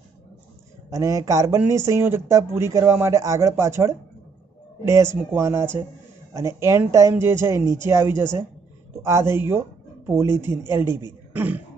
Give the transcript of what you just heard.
અને કાર્બનની સંયોજકતા પૂરી કરવા માટે આગળ પાછળ ડેશ મૂકવાના છે અને એન ટાઈમ જે છે એ નીચે આવી જશે. તો આ થઈ ગયો પોલિથીન એલડીપી.